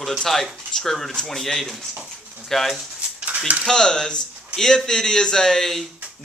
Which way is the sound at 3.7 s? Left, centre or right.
Centre.